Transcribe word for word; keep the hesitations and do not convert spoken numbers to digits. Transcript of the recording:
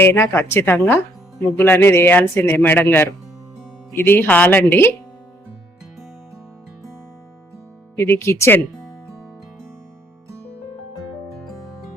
అయినా ఖచ్చితంగా ముగ్గులు అనేది వేయాల్సిందే మేడం గారు. ఇది హాల్ అండి. ఇది కిచెన్.